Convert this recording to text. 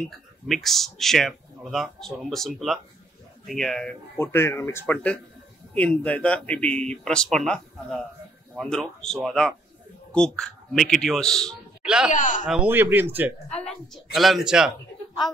Mix, share, அவ்வளோதான். So ரொம்ப சிம்பிளாக நீங்கள் போட்டு மிக்ஸ் பண்ணிட்டு இந்த இதை இப்படி ப்ரெஸ் பண்ணால் அதை வந்துடும். ஸோ அதான் Coke, make it yours. இல்லை, மூவி எப்படி இருந்துச்சு? நல்லா இருந்துச்சா?